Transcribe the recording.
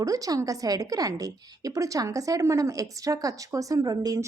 ఇప్పుడు చంక సైడ్కి రండి. ఇప్పుడు చంక సైడ్ మనం ఎక్స్ట్రా ఖర్చు కోసం 2 ఇంచులు.